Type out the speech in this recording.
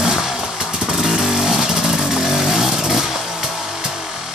(no speech)